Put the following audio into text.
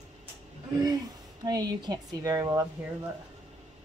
You can't see very well up here, but.